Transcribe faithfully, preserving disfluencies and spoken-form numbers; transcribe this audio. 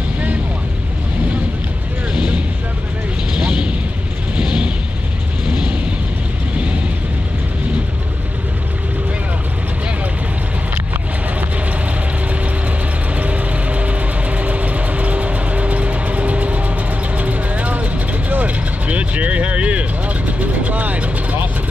Good, Jerry. How are you? Well, doing fine. Awesome.